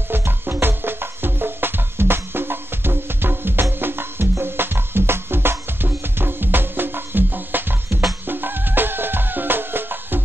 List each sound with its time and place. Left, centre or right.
0.1 s music: right